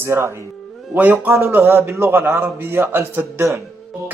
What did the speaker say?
الزراعية، ويقال لها باللغة العربية الفدان.